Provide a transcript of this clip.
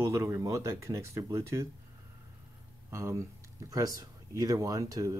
Little remote that connects through Bluetooth. You press either one to